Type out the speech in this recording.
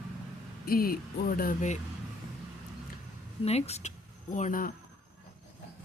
E ಒಡವೆ. Next ಒಣ.